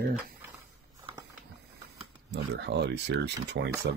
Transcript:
Here. Another holiday series from 2017.